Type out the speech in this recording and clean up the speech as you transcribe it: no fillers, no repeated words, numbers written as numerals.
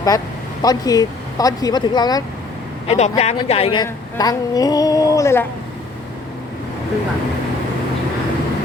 แต่ตอนขี่มาถึงเรานั้น ไอ้ดอกยางมันใหญ่ไง ดังงูเลยล่ะ ขึ้นก่อน